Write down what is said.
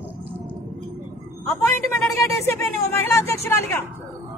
Appointment అడిగా DCP నువ్వు మహిళా అధ్యక్షురాలిగా.